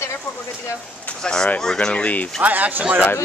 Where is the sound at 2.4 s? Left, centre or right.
Right.